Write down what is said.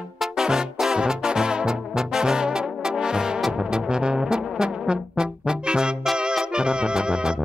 (no speech)